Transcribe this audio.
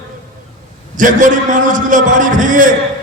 যে গরিব মানুষগুলো বাড়ি ভেঙে।